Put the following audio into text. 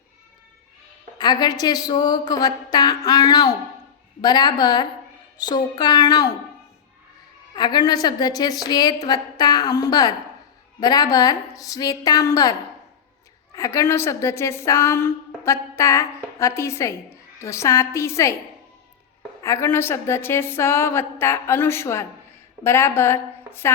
આગળ છે શોક વત્તા અર્ણવ બરાબર શોકાર્ણવ. આગળનો શબ્દ છે શ્વેત વત્તા અંબર બરાબર શ્વેતાંબર. આગળનો શબ્દ છે સમ વત્તા અતિશય, તો સાતિશય. આગળનો શબ્દ છે સ વત્તા અનુસ્વાર બરાબર.